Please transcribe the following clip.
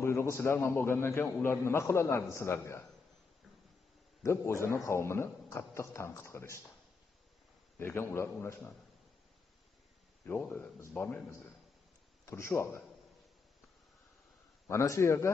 Buyrug'i sizlar bilan bo'lgandan keyin ular nima qilalardi sizlarga? Deb o'zini qavmini qattiq tanqid qilishdi. Lekin ular unashmadi. Yo'q dedi, biz bormaymiz dedi. Turishib oldi. Mana shu yerda.